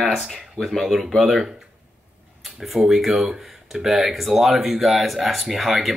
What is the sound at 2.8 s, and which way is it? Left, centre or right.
Speech, right.